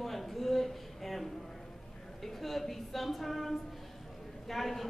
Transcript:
Doing good, and it could be sometimes gotta get.